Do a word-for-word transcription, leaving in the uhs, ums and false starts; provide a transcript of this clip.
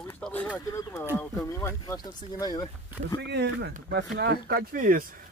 O bicho tá bem aqui, né, Tumel? O caminho, mas nós estamos seguindo aí, né? Estamos seguindo, né? Começa a ficar difícil.